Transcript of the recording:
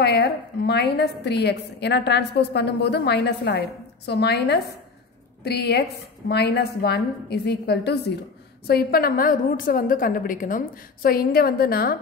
Square minus 3x, ஏன்னா transpose பண்ணும்போது மைனஸில் ஆயிரும். So minus 3x minus 1 is equal to 0. So இப்போ நம்ம ரூட்ஸை வந்து கண்டுபிடிக்கணும். ஸோ இங்கே வந்து நான்